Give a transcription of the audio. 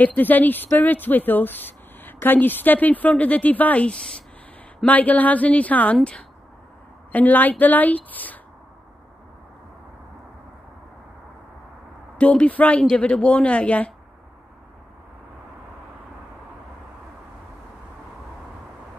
If there's any spirits with us, can you step in front of the device Michael has in his hand and light the lights? Don't be frightened of it, it won't hurt you.